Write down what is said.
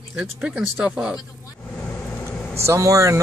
It's picking stuff up. Somewhere in